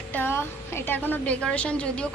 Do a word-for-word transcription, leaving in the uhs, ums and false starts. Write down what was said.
এটা এটা এখনও ডেকোরেশন যদিও।